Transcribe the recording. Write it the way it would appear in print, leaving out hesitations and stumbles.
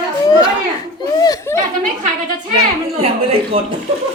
เนี่ย กะจะไม่ขาย กะจะแช่มันเลย ยังไม่ได้กด